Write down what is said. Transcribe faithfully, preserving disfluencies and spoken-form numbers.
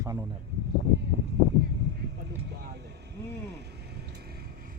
ฝั่งนู้นครับ ปลาดุกบานเลย อืม